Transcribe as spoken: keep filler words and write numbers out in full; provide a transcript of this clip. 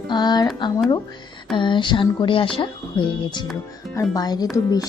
আর আমারও স্নান করে আসা হয়ে গেছিলো। আর বাইরে তো।